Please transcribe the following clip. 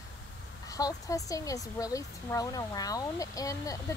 Health testing is really thrown around in the